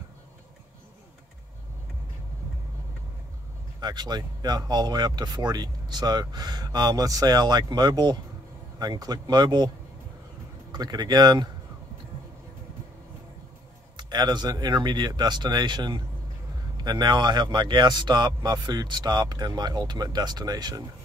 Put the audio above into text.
Actually, yeah, all the way up to 40. So let's say I like mobile. I can click mobile, click it again, add as an intermediate destination. And now I have my gas stop, my food stop, and my ultimate destination.